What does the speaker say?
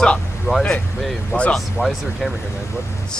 What's up? Why is there a camera here, man? What?